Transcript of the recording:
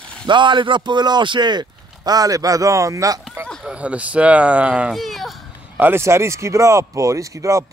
No, Ale, troppo veloce! Ale, madonna! Alessà, Alessà, rischi troppo, rischi troppo.